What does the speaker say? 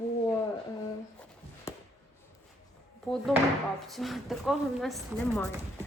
По одному капцю. Такого в нас немає.